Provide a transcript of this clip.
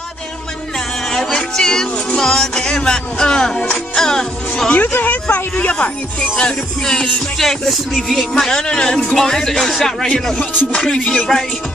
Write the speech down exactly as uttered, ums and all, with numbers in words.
Than one night with you, more than my uh, uh. You do his part, he do your part. Uh, uh, Let's alleviate my No, no, no. Oh, that's a shot right here. Look. To abbreviate right.